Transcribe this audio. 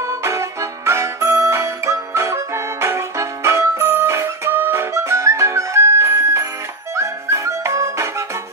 (no speech)